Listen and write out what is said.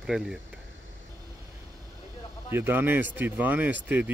Prelijepe. 11.12.